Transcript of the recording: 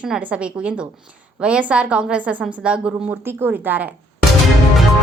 ನಡೆಸಬೇಕು ಎಂದು ವೈಎಸ್ಆರ್ ಕಾಂಗ್ರೆಸ್ ಸಂಸದ ಗುರುಮೂರ್ತಿ ಕೋರಿದ್ದಾರೆ.